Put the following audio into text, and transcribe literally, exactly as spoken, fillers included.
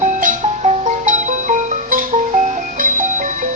(no speech)